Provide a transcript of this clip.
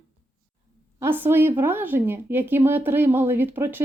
А свої враження, які ми отримали від прочитаного,